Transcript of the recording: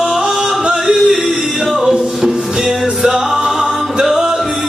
没有天上的。